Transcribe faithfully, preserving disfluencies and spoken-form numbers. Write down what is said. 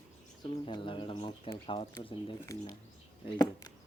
চলুন। খেলা বেটা মক্কেল খাওয়াত করছেন, দেখছেন না? এই যে।